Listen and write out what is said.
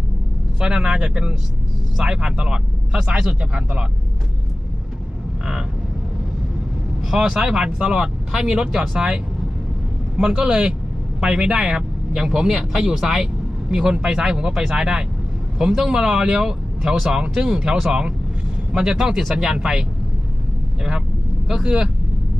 ซอยนานาจะเป็น ซ้ายผ่านตลอด ถ้าซ้ายสุดจะผ่านตลอด พอซ้ายผ่านตลอด ถ้ามีรถจอดซ้าย มันก็เลยไปไม่ได้ครับ อย่างผมเนี่ย ถ้าอยู่ซ้าย มีคนไปซ้ายผมก็ไปซ้ายได้ ผมต้องมารอเลี้ยวแถวสองซึ่งแถวสอง มันจะต้องติดสัญญาณไฟ ใช่ไหมครับ ก็คือ